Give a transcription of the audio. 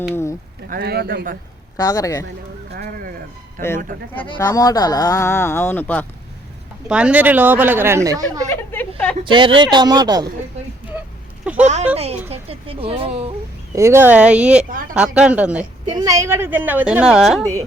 కాకరకాయ, టమోటాలు. అవును పా, పందిరి లోపలికి రండి. చెర్రీ టమోటాలు ఇదిగో అయ్యి అక్క అంటుంది. తిన్నా, అవి కూడా తిన్నా. తిన్నావా?